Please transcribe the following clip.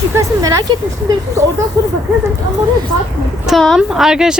Yukarısını merak etmiştim. Demiştim ki oradan sonra bakarız demiştim ama oraya bakmadık. Tamam arkadaşlar.